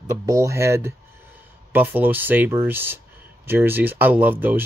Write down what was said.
The Bullhead Buffalo Sabres jerseys. I love those.